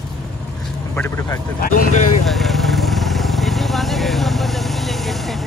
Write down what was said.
बड़े बड़े फैक्ट्री। इसी बहाने नंबर जल्दी लेंगे।